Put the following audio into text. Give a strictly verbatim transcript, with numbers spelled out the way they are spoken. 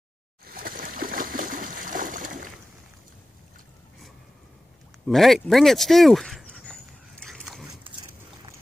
All right, bring it, Stu.